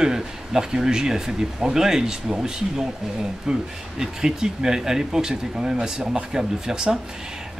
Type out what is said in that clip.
L'archéologie a fait des progrès, et l'histoire aussi, donc on peut être critique, mais à l'époque c'était quand même assez remarquable de faire ça.